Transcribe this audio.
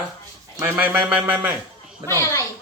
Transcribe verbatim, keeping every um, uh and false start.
ไม่ไม่ไม่ไม่ไม่ไม่ไม่ต้อง ไม่อะไร